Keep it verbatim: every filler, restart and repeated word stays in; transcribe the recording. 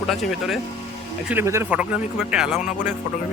আছে ভেতরে। অ্যাকচুয়ালি ভেতরে ফটোগ্রাফি খুব একটা অ্যালাউ না বলে ফটোগ্রাফি।